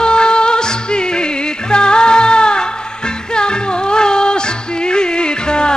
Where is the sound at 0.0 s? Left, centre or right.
Left.